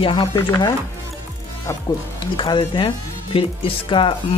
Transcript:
यहाँ पे जो है आपको दिखा देते हैं। फिर इसका।